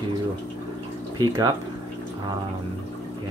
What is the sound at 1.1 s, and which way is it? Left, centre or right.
Speech, centre.